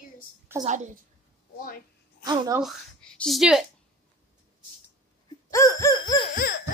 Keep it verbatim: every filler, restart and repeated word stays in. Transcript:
Because I did. Why? I don't know. Just do it.